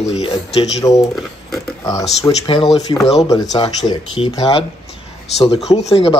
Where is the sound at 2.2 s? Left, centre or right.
Centre.